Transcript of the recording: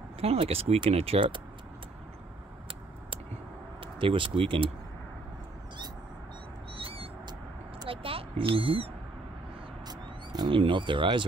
Kind of like a squeak and a chirp. They were squeaking. Like that? Mm-hmm. I don't even know if their eyes